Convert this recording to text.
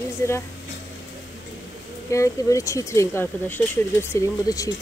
100 lira. Genellikle böyle çift renk arkadaşlar. Şöyle göstereyim. Bu da çift.